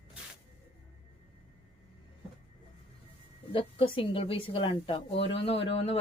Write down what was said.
ഇതൊക്കെ സിംഗിൾ പീസുകളാണ് കേട്ടോ. ഓരോന്ന് ഓരോന്ന്.